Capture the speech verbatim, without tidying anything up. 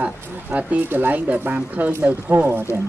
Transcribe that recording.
ទីកន្លែងដែលបានឃើញនៅធម៌ចឹង។